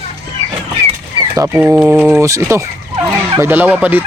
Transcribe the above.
Tapos ito, may dalawa pa dito.